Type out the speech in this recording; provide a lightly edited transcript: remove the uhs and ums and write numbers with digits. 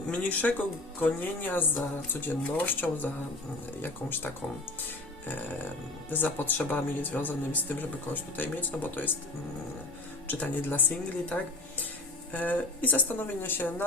Mniejszego gonienia za codziennością, za jakąś taką, za potrzebami związanymi z tym, żeby kogoś tutaj mieć, no bo to jest czytanie dla singli, tak? I zastanowienie się.